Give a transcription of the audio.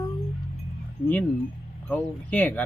ยินเขาเฮกัน